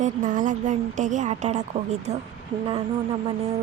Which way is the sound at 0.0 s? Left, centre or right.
Right.